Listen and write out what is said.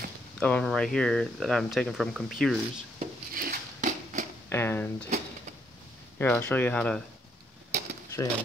Of them right here that I'm taking from computers. And here I'll show you how to.